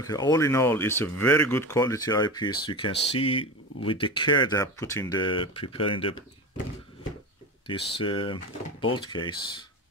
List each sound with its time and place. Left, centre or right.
0.0 s speech: centre
7.6 s speech: centre